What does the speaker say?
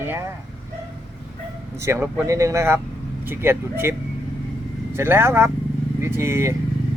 มีเสียงรบกวนนิดนึงนะครับขี้เกียจหยุดคลิป เสร็จแล้วครับ วิธี